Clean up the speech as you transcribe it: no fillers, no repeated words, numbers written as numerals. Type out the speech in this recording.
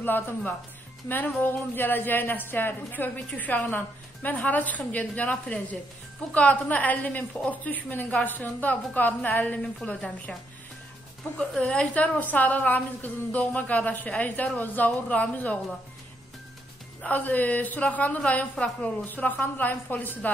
Övladım var. Mənim oğlum gələcəyin əsgəridir. Bu körpə iki uşaqla mən hara çıxım gedim, cənab prezident? Bu qadına 50 min, 33 minin qarşılığında bu qadına 50 min pul ödəmişəm. Bu Əjdərov Sara Ramiz qızının doğma qardaşı Əjdərov Zaur Ramizoğlu, Suraxanı rayon prokuroru, Suraxanı rayon polis idarəsi.